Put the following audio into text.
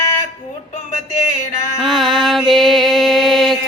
કુટુંબ તેડા આવે.